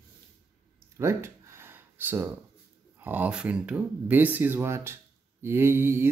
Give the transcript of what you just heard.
Right? So half into base is what? AE.